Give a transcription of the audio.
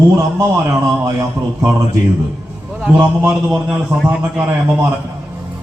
100 അമ്മമാരാണ് ആ യാത്ര ഉദ്ഘാടനം ചെയ്തത്. 100 അമ്മമാരെന്ന് പറഞ്ഞാൽ സാധാരണക്കാരായ അമ്മമാരല്ല.